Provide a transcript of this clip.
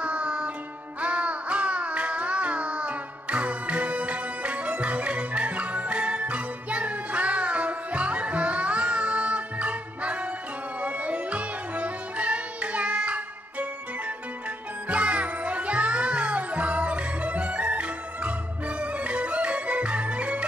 樱桃小口，门口的玉米粒呀，羊啊悠悠。